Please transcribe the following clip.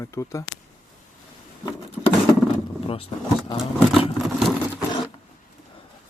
Ми тут. Просто поставимо.